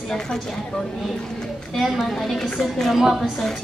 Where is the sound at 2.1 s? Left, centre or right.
Centre.